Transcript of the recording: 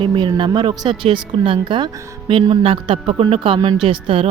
మీరు నమ్మరు, ఒకసారి చేసుకున్నాక మీరు నాకు తప్పకుండా కామెంట్ చేస్తారు.